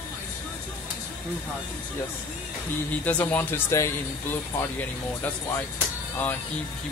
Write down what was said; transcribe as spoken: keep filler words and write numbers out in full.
Blue Party. Yes. He, he doesn't want to stay in Blue Party anymore. That's why uh, he, he.